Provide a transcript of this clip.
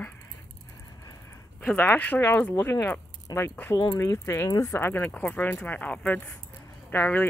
Because actually I was looking at like cool new things that I can incorporate into my outfits that I really